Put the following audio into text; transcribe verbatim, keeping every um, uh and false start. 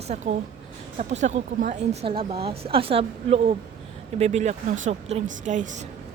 Ako, tapos ako kumain sa labas, ah, sa loob. Ibibili ako ng soft drinks, guys.